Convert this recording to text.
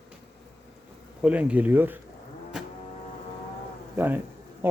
Polen geliyor. Yani.